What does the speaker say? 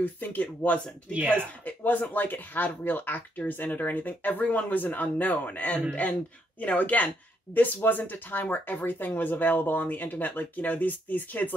Think it wasn't, because it wasn't like it had real actors in it or anything. Everyone was an unknown. And you know, again, this wasn't a time where everything was available on the internet. Like, you know, these kids,